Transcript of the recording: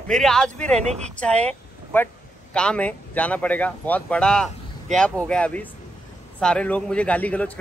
मेरी आज भी रहने की इच्छा है, बट काम है, जाना पड़ेगा. बहुत बड़ा गैप हो गया अभी. सारे लोग मुझे गाली गलौज.